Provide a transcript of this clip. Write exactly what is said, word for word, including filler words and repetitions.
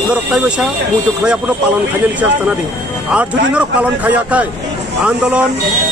Norok taibaisa muitu khlai abono পালন খাইনানি চেষ্টা নাদি। আর যদি norok পালন খাইয়াখাই আন্দোলন।